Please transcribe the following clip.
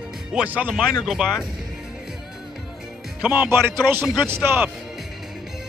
Oh, I saw the miner go by. Come on, buddy. Throw some good stuff.